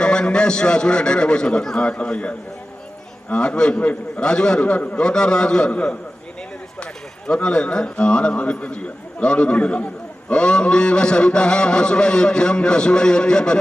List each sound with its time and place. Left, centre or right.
0.0 s a man's voice: centre
4.6 s a man's voice: left
7.3 s a man's voice: centre